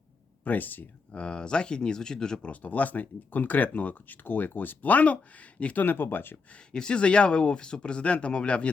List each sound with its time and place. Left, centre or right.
0.4 s speech: left
1.1 s speech: left
2.5 s speech: left
5.7 s speech: left
6.7 s speech: left